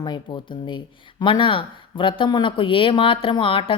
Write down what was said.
అయిపోతుంది. మన వ్రతమునకు ఏ మాత్రము.